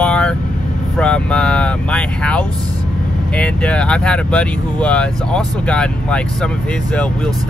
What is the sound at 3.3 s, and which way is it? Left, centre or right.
Speech, centre.